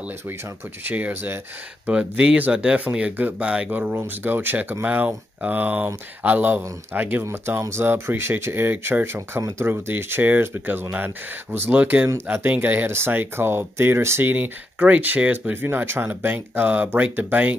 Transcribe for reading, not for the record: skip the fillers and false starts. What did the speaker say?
Outlets where you're trying to put your chairs at. But these are definitely a good buy. Go to Rooms to Go, check them out. I love them. I give them a thumbs up. Appreciate you, Eric Church, on coming through with these chairs, because when I was looking, I think I had a site called Theater Seating. Great chairs, but if you're not trying to break the bank,